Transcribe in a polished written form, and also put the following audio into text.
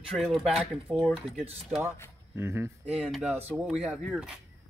Trailer back and forth, it gets stuck. And so what we have here